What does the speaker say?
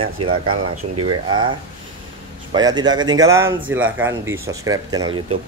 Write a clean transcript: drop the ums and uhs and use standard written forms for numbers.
Silakan langsung di WA. Supaya tidak ketinggalan, silahkan di subscribe channel YouTube.